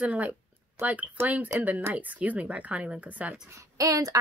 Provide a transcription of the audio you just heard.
Like Flames in the Night, excuse me, by Connie Lynn Cossette. And